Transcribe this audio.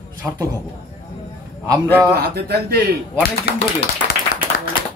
সার্থক হব। আমরা অনেকদিন ধরে।